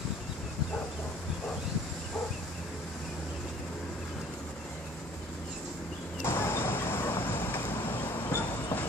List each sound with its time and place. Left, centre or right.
6.2 s vehicle: left